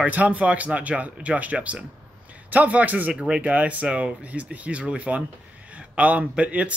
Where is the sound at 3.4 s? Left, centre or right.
Right.